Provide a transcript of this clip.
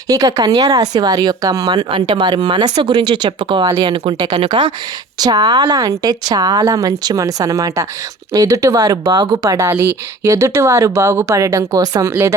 ఇక కన్యారాశి వారి యొక్క అంటే వారి మనసు గురించి చెప్పుకోవాలి అనుకుంటే కనుక చాలా అంటే చాలా మంచి మనసు అనమాట. ఎదుటివారు బాగుపడాలి, ఎదుటివారు బాగుపడడం కోసం లేదా.